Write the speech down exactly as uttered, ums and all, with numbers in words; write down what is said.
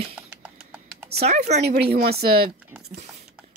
Sorry for anybody who wants to.